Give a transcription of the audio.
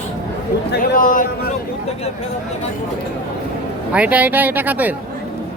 আর এটা এটা এটা কাদের?